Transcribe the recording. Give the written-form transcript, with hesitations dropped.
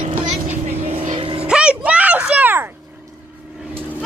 Hey, Bowser!